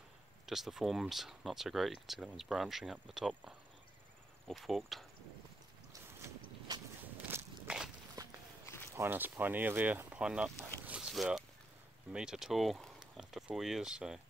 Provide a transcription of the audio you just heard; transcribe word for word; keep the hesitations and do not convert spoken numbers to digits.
Just the form's not so great. You can see that one's branching up the top or forked. Pinus pinea there, pine nut. It's about a metre tall after four years, so.